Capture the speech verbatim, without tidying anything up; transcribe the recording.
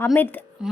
Amit.